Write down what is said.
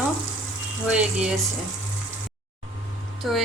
হয়ে গিয়েছে। তো।